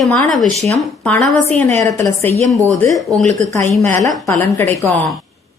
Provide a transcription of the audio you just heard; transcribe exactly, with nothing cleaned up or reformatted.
முக்கியமான விஷயம், பணவசிய நேரத்துல செய்யும் போது உங்களுக்கு கை மேல பலன் கிடைக்கும்.